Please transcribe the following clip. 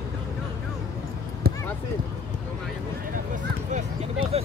Masih.